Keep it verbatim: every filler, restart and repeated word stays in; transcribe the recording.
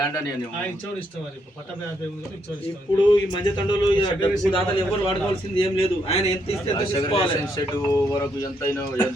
నేను ఇచ్చేవాడు ఇష్టం మరి పట్ట బ్యాంక్ ఉంది ఇచ్చేవాడు ఇష్టం. ఇప్పుడు ఈ మంజతండలో భూదాతలు ఎవరు వాడుకోవాల్సింది ఏం లేదు. ఆయన ఎంత ఇస్తే ఎంత తీసుకోవాలి. సెగ్రిగేషన్ షెడ్ వరకు ఎంతైనా.